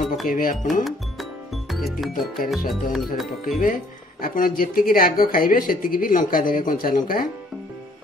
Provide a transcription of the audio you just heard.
ପକେଇବେ ଆପଣ ଯେତିକି ଦରକାର ସ୍ୱାଦ ଅନୁସାରେ ପକେଇବେ। ଆପଣ ଯେତିକି ରାଗ ଖାଇବେ ସେତିକି ବି ଲଙ୍କା ଦେବେ, କଞ୍ଚା ଲଙ୍କା।